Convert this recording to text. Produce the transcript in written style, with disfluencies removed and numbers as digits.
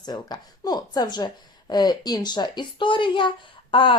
Ссылка. Ну, це вже інша історія. А